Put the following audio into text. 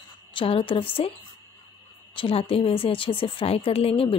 चारों तरफ से चलाते हुए इसे अच्छे से फ्राई कर लेंगे।